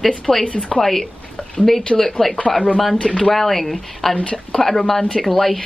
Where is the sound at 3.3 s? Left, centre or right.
Centre.